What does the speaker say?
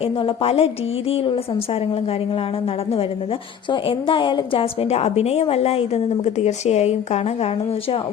എന്നുള്ള പല രീതിയിലുള്ള സംസാരങ്ങളും കാര്യങ്ങളാണ് നടന്നു വരുന്നത്. സോ എന്തായാലും ജാസ്മിന്റെ അഭിനയമല്ല ഇതെന്ന് നമുക്ക് തീർച്ചയായും കാണാം. കാരണം എന്ന് വെച്ചാൽ